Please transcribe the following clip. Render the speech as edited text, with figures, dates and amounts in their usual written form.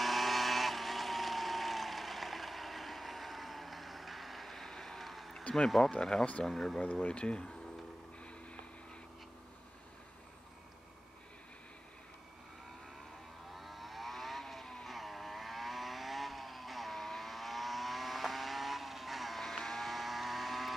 Somebody bought that house down there, by the way, too.